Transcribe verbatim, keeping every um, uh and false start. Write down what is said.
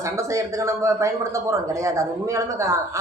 சண்டை செய்யறதுக்கு நம்ம பயன்படுத்த போகிறோம் கிடையாது. அது உண்மையாலுமே.